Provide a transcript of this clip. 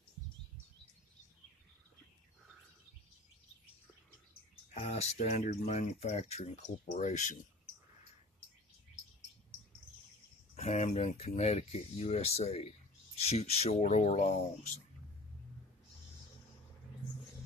High Standard Manufacturing Corporation, Hamden, Connecticut, USA. Shoot short or longs.